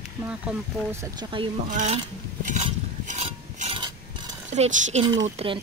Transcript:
Mga compost at saka yung mga rich in nutrient.